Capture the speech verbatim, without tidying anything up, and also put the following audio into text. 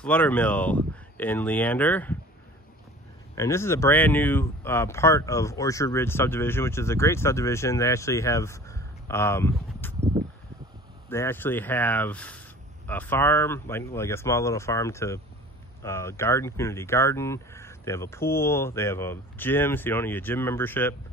Fluttermill in Leander. And this is a brand new uh, part of Orchard Ridge subdivision, which is a great subdivision. They actually have, um, they actually have a farm, like, like a small little farm to uh, garden, community garden. They have a pool, they have a gym, so you don't need a gym membership.